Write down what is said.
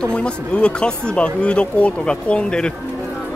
と思います。うわ、カスバフードコートが混んでる。